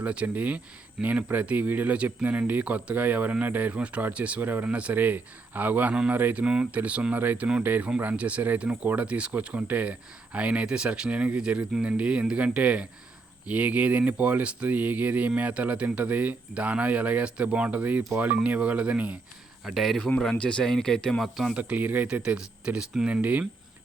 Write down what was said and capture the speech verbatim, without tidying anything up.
వెళ్ళొచ్చండి. నేను ప్రతి వీడియోలో చెప్తున్నానండి, కొత్తగా ఎవరైనా dairy farm start చేసేవారు ఎవరైనా సరే అవగాహన ఉన్న రైతును, తెలుసున్న రైతును, dairy farm run చేసే రైతును కూడా తీసుకొచ్చుకుంటే ఆయన అయితే సెలక్షన్ చేయడానికి జరుగుతుందండి. ఎందుకంటే ఏ గేదె ఎన్ని పాలు ఇస్తుంది, ఏ గేదె ఏ మేత ఎలా తింటుంది, దానా ఎలాగేస్తే బాగుంటుంది, పాలు ఎన్ని ఇవ్వగలదని ఆ dairy farm run చేసే ఆయనకైతే మొత్తం అంత క్లియర్గా అయితే తెలుసు తెలుస్తుందండి.